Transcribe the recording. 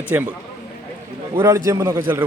ചേമ്പ്, ഊരാളി ചേമ്പ് എന്നൊക്കെ ചിലർ.